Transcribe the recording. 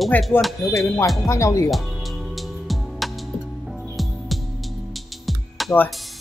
Giống hệt luôn, nếu về bên ngoài không khác nhau gì cả. Rồi.